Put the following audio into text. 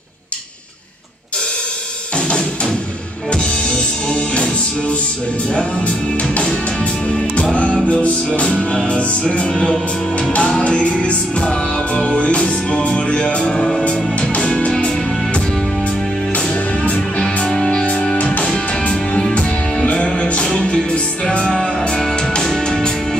Ne spomnim se vsega, padel sem na zemljo ali izplaval iz morja. Ne čutim strah.